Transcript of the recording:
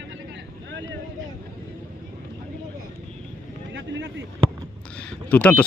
দুর্দান্ত।